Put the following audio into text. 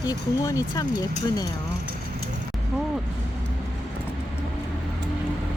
이 공원이 참 예쁘네요.